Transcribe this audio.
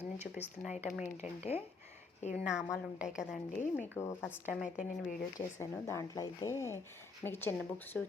నేను చూపిస్తున్న ఐటమ్ ఏంటంటే ఇవి నామాలు ఉంటాయి కదండి. మీకు ఫస్ట్ టైం అయితే నేను వీడియో చేశాను. దాంట్లో అయితే మీకు చిన్న బుక్స్.